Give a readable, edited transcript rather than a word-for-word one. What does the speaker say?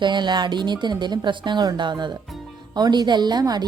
കഴിഞ്ഞാൽ അഡീനിയത്തിന് എന്തെങ്കിലും പ്രശ്നങ്ങളുണ്ടാകുന്നത്. അതുകൊണ്ട് ഇതെല്ലാം.